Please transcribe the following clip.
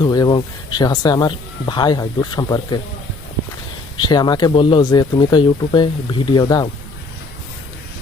এবং সে হচ্ছে আমার ভাই হয় দূর সম্পর্কে। সে আমাকে বলল যে তুমি তো ইউটিউবে ভিডিও দাও।